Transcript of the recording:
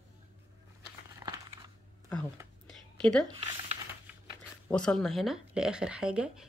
اهو كده وصلنا هنا لآخر حاجة.